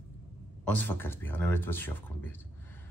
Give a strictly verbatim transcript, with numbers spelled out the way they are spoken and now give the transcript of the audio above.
بس فكرت بيها، أنا ردت بس اشوفكم البيت.